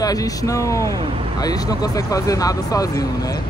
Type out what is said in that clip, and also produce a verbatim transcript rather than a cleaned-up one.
A gente não, a gente não consegue fazer nada sozinho, né?